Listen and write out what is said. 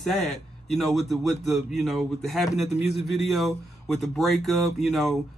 Sad, you know, with the happening at the music video, with the breakup, you know.